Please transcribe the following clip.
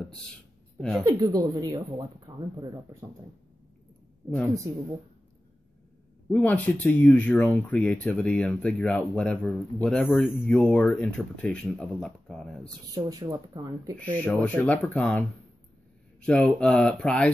But you could Google a video of a leprechaun and put it up or something. It's conceivable. We want you to use your own creativity and figure out whatever your interpretation of a leprechaun is. Show us your leprechaun. Get creative. Show us your leprechaun. So, prize.